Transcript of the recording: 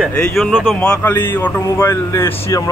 এই জন্য তো মা কালী অটোমোবাইল এসছি আমরা।